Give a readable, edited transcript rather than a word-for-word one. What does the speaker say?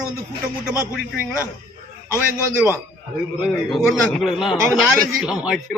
வந்து கூட்டம் கூட்டமாக கூட்டிட்டு அவன் எங்க வந்துருவான்? ஒரு நாள் அவன் நாலஞ்சு.